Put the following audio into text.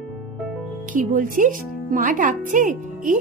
কি বলছিস? মা ডাকছে? এই।